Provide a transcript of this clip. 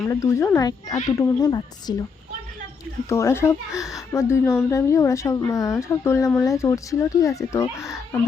আমরা দুজন আর দুটো মনে হয় বাচ্চা ছিল। তো ওরা সব, আমার দুই ননদরা মিলে ওরা সব সব দোলনা মোলনায় চড়ছিল, ঠিক আছে। তো।